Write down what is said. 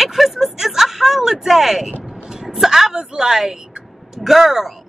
And Christmas is a holiday. So I was like, girl.